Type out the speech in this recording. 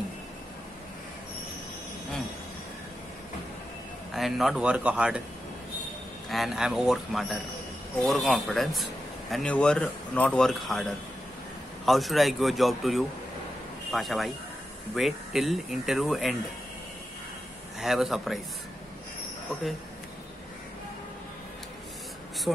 And not work hard, and I'm over smarter, overconfidence, and you were not work harder. How should I give a job to you, Pasha bhai? Wait till interview end. I have a surprise. Okay. So.